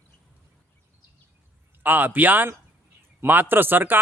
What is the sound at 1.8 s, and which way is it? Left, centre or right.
A man's voice, right.